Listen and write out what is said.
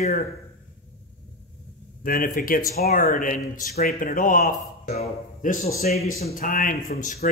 Here, then if it gets hard and scraping it off, so this will save you some time from scraping.